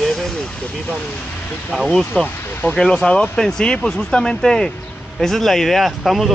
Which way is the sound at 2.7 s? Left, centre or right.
Centre.